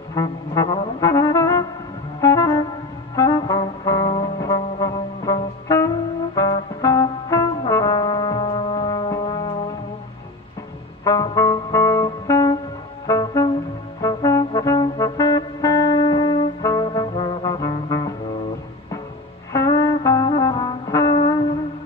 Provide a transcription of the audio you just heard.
(no speech)